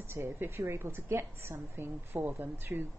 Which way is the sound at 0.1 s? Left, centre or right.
Right.